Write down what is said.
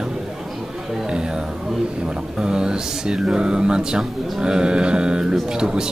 Et voilà. C'est le maintien le plus tôt possible.